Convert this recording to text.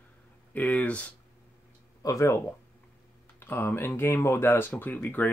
is available. In game mode, that is completely grayed